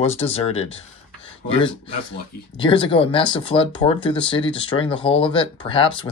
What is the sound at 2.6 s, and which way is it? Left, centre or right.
Speech, centre.